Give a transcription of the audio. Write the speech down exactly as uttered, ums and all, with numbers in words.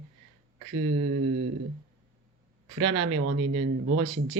그 불안함의 원인은 무엇인지.